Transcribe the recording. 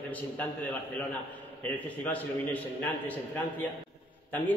Representante de Barcelona en el Festival Illumination en Nantes, en Francia. También.